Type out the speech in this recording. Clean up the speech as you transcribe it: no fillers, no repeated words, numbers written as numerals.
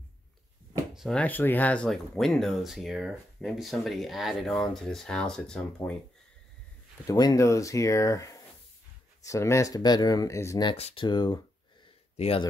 So it actually has like windows here. Maybe somebody added on to this house at some point. But the windows here, so the master bedroom is next to the other.